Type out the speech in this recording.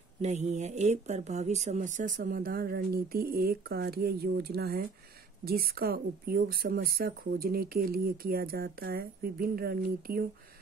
नहीं है। एक प्रभावी समस्या समाधान रणनीति एक कार्य योजना है जिसका उपयोग समस्या खोजने के लिए किया जाता है। विभिन्न रणनीतियों।